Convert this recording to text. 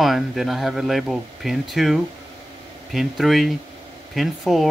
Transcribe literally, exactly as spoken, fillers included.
Then I have it labeled pin two, pin three, pin four.